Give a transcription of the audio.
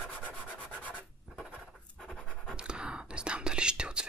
Не знам дали ще.